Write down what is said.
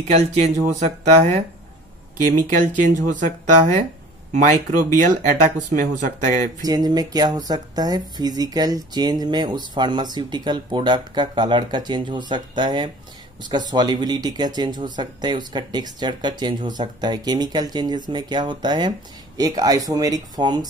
Physical change हो सकता है, केमिकल चेंज हो सकता है, माइक्रोबियल अटैक उसमें हो सकता है। चेंज में क्या हो सकता है? फिजिकल चेंज में उस फार्मास्यूटिकल प्रोडक्ट का कलर का चेंज हो सकता है, उसका सॉल्युबिलिटी का चेंज हो सकता है, उसका टेक्सचर का चेंज हो सकता है। केमिकल चेंजेस में क्या होता है? एक आइसोमेरिक फॉर्म।